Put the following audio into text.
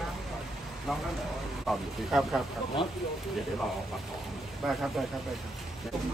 น้องนั่นเหรอตอบอยู่ที่ ครับครับครับ เดี๋ยวรอปัดของ ได้ครับได้ครับได้ครับ